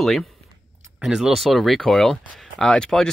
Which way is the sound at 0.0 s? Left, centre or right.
Centre.